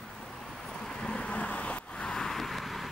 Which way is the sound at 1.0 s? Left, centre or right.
Centre.